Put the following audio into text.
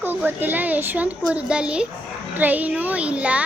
ಗೊತ್ತಿಲ್ಲ, ಯಶವಂತಪುರದಲ್ಲಿ ಟ್ರೈನು ಇಲ್ಲ.